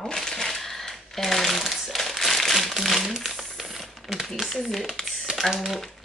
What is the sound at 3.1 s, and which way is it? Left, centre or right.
Crumpling, centre.